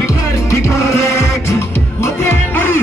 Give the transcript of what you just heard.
Be correct.